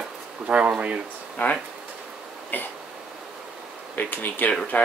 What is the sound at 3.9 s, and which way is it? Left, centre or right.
Speech, left.